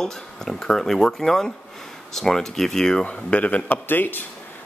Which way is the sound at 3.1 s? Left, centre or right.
Left.